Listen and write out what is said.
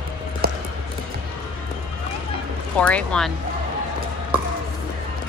4-8-1.